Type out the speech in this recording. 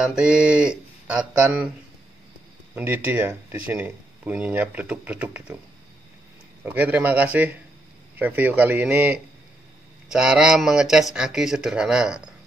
Nanti akan mendidih ya di sini, bunyinya bleduk-bleduk gitu. Oke, terima kasih review kali ini, cara mengecas aki sederhana.